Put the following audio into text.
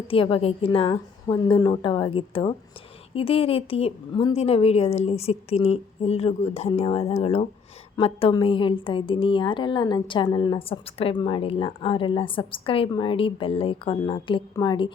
ಬಗೆಗಿನ ಒಂದು ನೋಟವಾಗಿತ್ತು. ಇದೇ ರೀತಿ ಮುಂದಿನ ವಿಡಿಯೋದಲ್ಲಿ ಸಿಗ್ತೀನಿ. ಎಲ್ರಿಗೂ ಧನ್ಯವಾದಗಳು. ಮತ್ತೊಮ್ಮೆ ಹೇಳ್ತಾ ಇದ್ದೀನಿ, ಯಾರೆಲ್ಲ ನನ್ನ ಚಾನಲ್ನ ಸಬ್ಸ್ಕ್ರೈಬ್ ಮಾಡಿಲ್ಲ ಅವರೆಲ್ಲ ಸಬ್ಸ್ಕ್ರೈಬ್ ಮಾಡಿ, ಬೆಲ್ಲೈಕಾನ್ನ ಕ್ಲಿಕ್ ಮಾಡಿ.